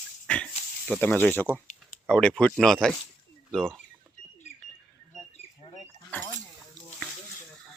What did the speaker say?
તો તમે જોઈ શકો, આવડે ફૂટ ન થાય. જો.